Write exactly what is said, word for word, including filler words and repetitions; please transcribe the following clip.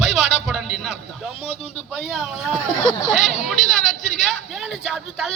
போய் வாடா போடான்னு அர்த்தம். தம்ம துண்டு பையன் அவன்லாம். ஏய், முடியல நடிச்சிருக்க. தேனு சாப்பிட்டு தலை.